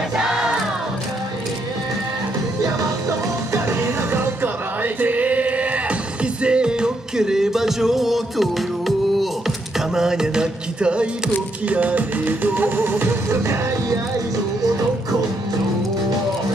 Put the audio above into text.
ければ上等よ。たまには泣きたい時あれど、深い愛情と根性。